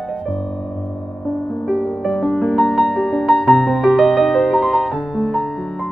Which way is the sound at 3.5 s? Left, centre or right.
Centre.